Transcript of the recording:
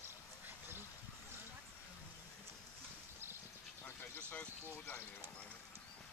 Okay, just those four down here at the moment.